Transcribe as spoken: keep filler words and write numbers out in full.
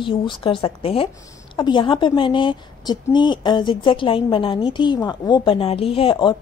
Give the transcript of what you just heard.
Use कर सकते हैं। अब यहाँ पे मैंने जितनी ज़िगज़ैग लाइन बनानी थी वहाँ वो बना ली है और।